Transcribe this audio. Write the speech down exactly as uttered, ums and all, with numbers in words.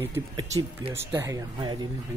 की अच्छी व्यवस्था है यहाँ।